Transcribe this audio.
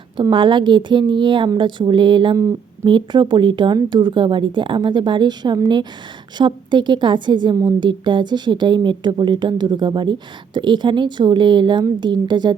তো মালা গেঁথে নিয়ে আমরা চলে এলাম মেট্রোপলিটন দুর্গাবাড়িতে। আমাদের বাড়ির সামনে সব থেকে কাছে যে মন্দিরটা আছে সেটাই মেট্রোপলিটন দুর্গাবাড়ি। তো এখানেই চলে এলাম দিনটা।